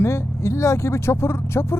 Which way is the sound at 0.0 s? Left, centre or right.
Left.